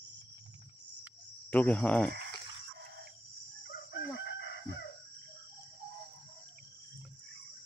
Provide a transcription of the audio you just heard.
Rub kiag ho.